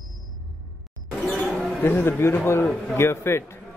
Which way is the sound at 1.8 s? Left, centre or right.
Left.